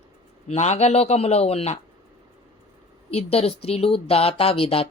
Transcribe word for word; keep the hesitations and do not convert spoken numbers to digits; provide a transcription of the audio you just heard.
నాగలోకములో ఉన్న ఇద్దరు స్త్రీలు దాత విధాత.